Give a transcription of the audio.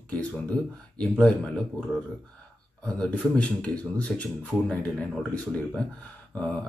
Case வந்து employer மேலே போடுறாரு. அந்த டிஃபமேஷன் கேஸ் வந்து செக்ஷன் 499 ஆல்ரெடி சொல்லியிருப்பேன்.